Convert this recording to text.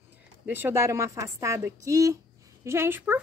Deixa eu dar uma afastada aqui. Gente, por